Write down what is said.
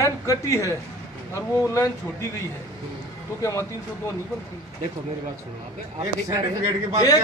Line कटी है और वो लाइन छोड़ दी गई है, तो क्या वहाँ 302 नहीं बनती? देखो, मेरी बात सुनो, आप एक सर्टिफिकेट की बात। एक।